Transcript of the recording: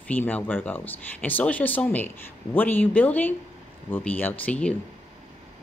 Female Virgos. And so is your soulmate. What are you building? Will be up to you.